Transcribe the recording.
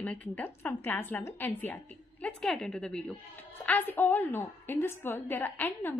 Animal Kingdom from class 11 NCERT. Let's get into the video. So as you all know, in this world there are n number